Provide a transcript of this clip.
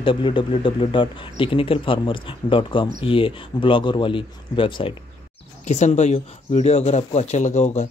www.technicalfarmers.com ये blogger वाली website. किसान भाइयों, वीडियो अगर आपको अच्छा लगा होगा।